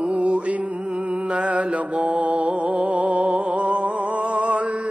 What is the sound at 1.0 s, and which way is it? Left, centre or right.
Mantra, right.